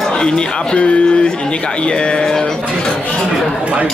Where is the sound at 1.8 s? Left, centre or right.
Left.